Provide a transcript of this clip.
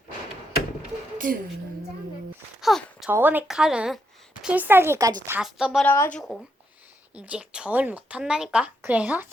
허, 저번에 칼은 필살기까지 다 써버려가지고 이제 저걸 못한다니까. 그래서.